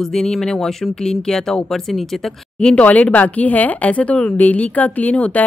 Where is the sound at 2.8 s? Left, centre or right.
Left.